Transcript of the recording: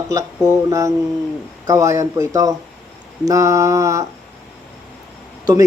Bulaklak po ng kawayan po ito na.